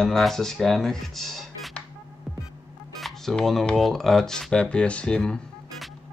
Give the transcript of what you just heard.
En laatst is geëindigd. Ze wonnen wel uit bij PSV, man.